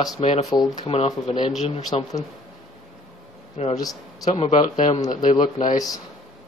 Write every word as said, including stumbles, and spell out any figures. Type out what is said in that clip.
Manifold coming off of an engine or something. You know, just something about them that they look nice.